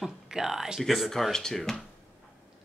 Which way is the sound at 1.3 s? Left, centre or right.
Centre.